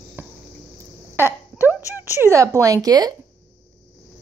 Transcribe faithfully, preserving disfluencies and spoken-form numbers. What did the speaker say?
Uh, don't you chew that blanket.